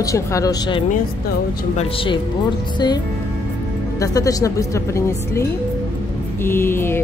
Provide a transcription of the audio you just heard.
Очень хорошее место, очень большие порции. Достаточно быстро принесли. И